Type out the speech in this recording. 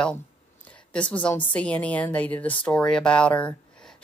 This was on CNN. They did a story about her.